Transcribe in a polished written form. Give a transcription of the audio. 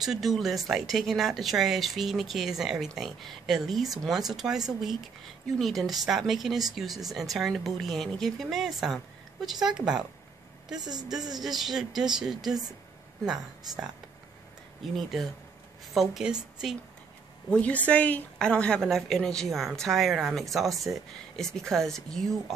To-do list, like taking out the trash, feeding the kids and everything, at least once or twice a week, you need to stop making excuses and turn the booty in and give your man some. What you talk about? This is just, nah, stop. You need to focus. See, when you say I don't have enough energy or I'm tired or I'm exhausted, it's because you